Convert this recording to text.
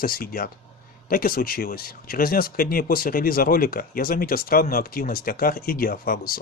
Съедят. Так и случилось. Через несколько дней после релиза ролика я заметил странную активность акар и геофагусов.